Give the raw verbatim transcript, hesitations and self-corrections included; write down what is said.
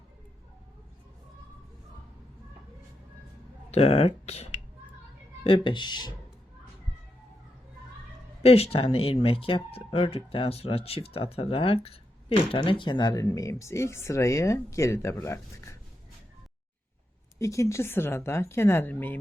dört ve beş. beş tane ilmek yaptım. Ördükten sonra çift atarak bir tane kenar ilmeğimizi, ilk sırayı geride bıraktık. İkinci sırada kenar ilmeğimizi